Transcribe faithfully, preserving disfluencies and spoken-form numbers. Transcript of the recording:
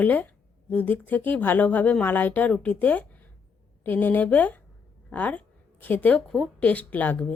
দুদিক থেকেই ভালোভাবে মালাইটা রুটিতে টেনে নেবে আর খেতেও খুব টেস্ট লাগবে।